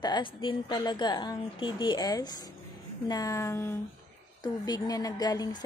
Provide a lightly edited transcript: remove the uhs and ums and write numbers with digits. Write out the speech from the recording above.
Taas din talaga ang TDS ng tubig na nanggaling sa